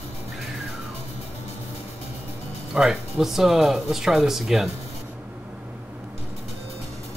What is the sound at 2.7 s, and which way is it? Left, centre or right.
Speech, centre.